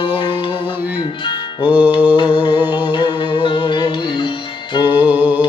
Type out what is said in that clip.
Oy, oy, oy.